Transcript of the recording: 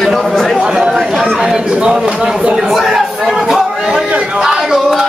When I see recovery, I go.